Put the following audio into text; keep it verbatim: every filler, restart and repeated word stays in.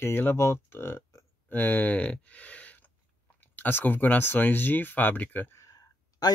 Que aí ela volta é, as configurações de fábrica. Aí